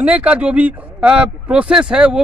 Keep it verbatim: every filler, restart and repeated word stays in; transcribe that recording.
का जो भी प्रोसेस है वो।